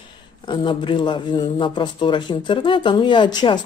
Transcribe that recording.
Набрела на просторах интернета. Но я часто